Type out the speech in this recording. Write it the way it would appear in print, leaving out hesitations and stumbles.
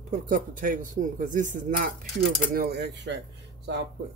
Put a couple tablespoons because this is not pure vanilla extract. So I'll put